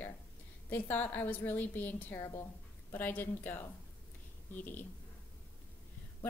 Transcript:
They thought I was really being terrible, but I didn't go. Edie. When